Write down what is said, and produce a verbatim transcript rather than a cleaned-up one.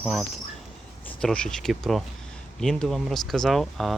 От. Трошечки про Лінду вам розказав, а.